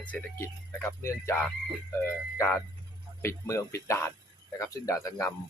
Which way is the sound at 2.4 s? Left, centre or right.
Left.